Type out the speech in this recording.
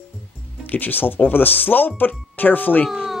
Get yourself over the slope, but carefully.